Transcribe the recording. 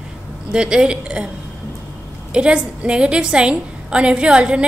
It has negative sign on every alternate.